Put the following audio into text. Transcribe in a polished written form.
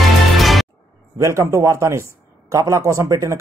Welcome to Vartha news. కాపలా కోసం పెట్టిన.